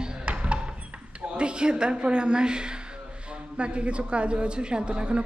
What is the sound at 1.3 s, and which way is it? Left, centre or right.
A woman's voice, right.